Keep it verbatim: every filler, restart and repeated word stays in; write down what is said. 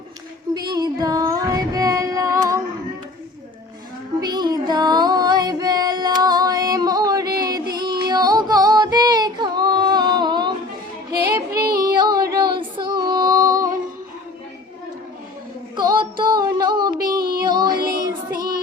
বিদায় বেলা, বিদায় বেলায় মোরে দিও গো দেখা, হে প্রিয় রসুল। কত নবী ওলি।